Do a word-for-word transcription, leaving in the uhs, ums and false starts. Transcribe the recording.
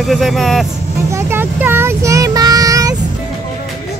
ございます。ありがとうございます。